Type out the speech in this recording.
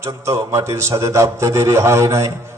পর্যন্ত মাটির সাথে দাবতে দেরি হয় নাই।